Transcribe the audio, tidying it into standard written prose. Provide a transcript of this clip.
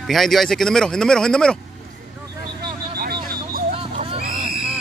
Behind you, Isaac, in the middle, in the middle, in the middle.